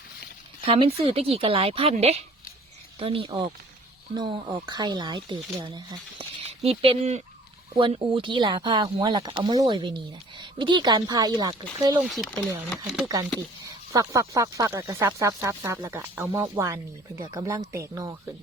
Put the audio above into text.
ถ้าแม่นซื้อแต่กี้ก็หลายพันเด้ ตอนนี้ออกหน่อออกไข่หลายเติบแล้วนะคะ นี่เป็นกวนอูที่อีหล่าผ่าหัวแล้วก็เอามาโรยไว้นี่นะ วิธีการผ่าอีหล่าก็เคยลงคลิปไปแล้วนะคะ คือการที่ฟักฟักฟักฟัก แล้วก็สับสับสับสับ แล้วก็เอามาหว่านนี่ เพิ่นก็กำลังแตกหน่อขึ้น